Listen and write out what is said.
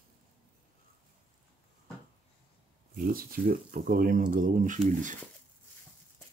Придется тебе пока временно головой не шевелить.